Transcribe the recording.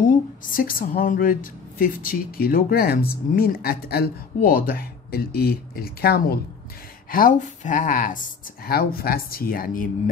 650 kilograms. مين أتقل؟ واضح الايه؟ ال camel. How fast، how fast يعني.